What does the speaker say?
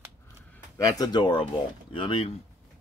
That's adorable. You know what I mean?